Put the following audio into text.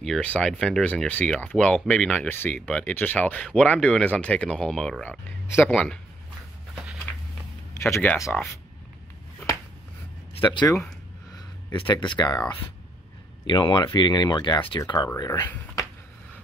Your side fenders and your seat off. Well, maybe not your seat, but it just how what I'm doing is I'm taking the whole motor out. Step one, shut your gas off. Step two is take this guy off. You don't want it feeding any more gas to your carburetor.